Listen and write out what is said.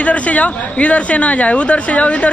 इधर से जाओ, इधर से ना जाए, उधर से जाओ, इधर.